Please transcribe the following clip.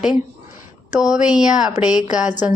તો હવે અહીંયા આપણે એક આ